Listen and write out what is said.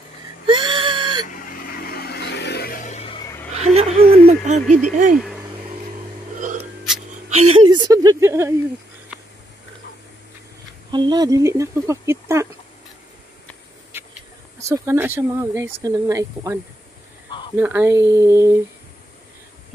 Ah! Hala, angan mag-agi di ay. Hala, lisod na kaayo. Hala, dili na ko kakita. So kana siya mga guys, kanang naikuan. Na ay.